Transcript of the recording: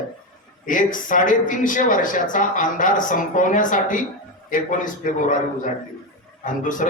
एक 350 वर्षाचा अंधार संपवण्यासाठी 19 फेब्रुवारी उजाडली आणि दुसरं.